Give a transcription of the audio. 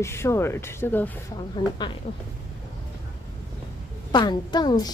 Short，这个房很矮哦。板凳。